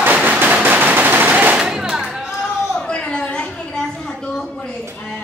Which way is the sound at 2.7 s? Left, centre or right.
Centre.